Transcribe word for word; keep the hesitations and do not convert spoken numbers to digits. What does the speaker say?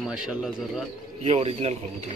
माशाल्लाह ज़र्रात। ये ओरिजिनल कबूतर।